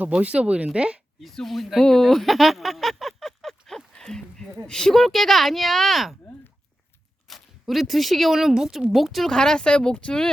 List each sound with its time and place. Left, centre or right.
0.2 s speech: right
1.2 s speech: centre
7.3 s speech: centre